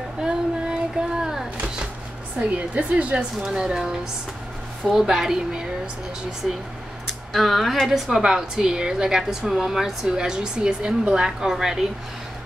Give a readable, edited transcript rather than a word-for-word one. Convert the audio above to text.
Oh my gosh. So yeah, this is just one of those full body mirrors, as you see. I had this for about 2 years. I got this from Walmart too. As you see, it's in black already.